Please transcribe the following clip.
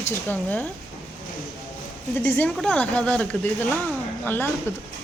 வச்சுருக்காங்க. இந்த டிசைன் கூட அழகாக தான் இருக்குது. இதெல்லாம் நல்லா இருக்குது.